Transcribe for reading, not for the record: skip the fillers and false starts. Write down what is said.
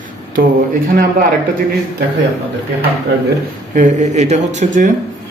তো এখানে আমরা আরেকটা জিনিস দেখাই আপনাদেরকে হার্ড ড্রাইভের। এটা হচ্ছে যে